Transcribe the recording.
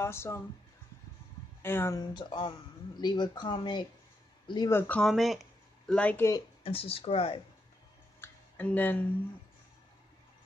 Awesome. And leave a comment, like it, and subscribe. And then.